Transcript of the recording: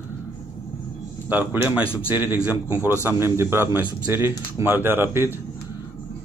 Dar cu lemn mai subțire, de exemplu cum foloseam lemn de brad mai subțire și cum ardea rapid,